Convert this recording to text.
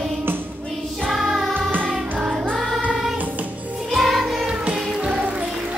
We shine our lights. Together we will lead.